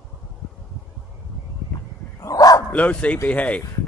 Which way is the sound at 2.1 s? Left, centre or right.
Left.